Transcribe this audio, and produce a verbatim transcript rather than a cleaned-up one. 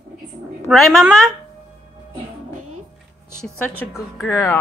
Right, Mama? She's such a good girl.